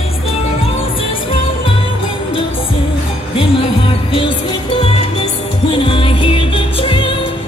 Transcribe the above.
The roses round my windowsill. Then my heart fills with gladness when I hear the trill.